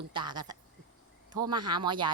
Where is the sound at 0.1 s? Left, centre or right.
Centre.